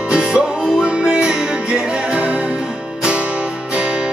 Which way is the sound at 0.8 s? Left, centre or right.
Centre.